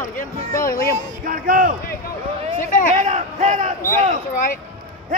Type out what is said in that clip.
Get him to his belly, Liam. You gotta go. Sit back. Head up, head up, go. That's all right.